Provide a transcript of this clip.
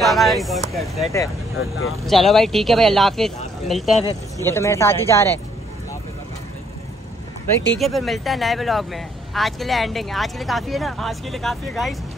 चलो भाई ठीक है भाई, अल्लाह हाफिज़, मिलते हैं फिर। ये तो मेरे साथ ही जा रहे हैं भाई। ठीक है फिर मिलते हैं नए ब्लॉग में। आज के लिए एंडिंग, आज के लिए काफ़ी है ना? आज के लिए काफ़ी है गाइस।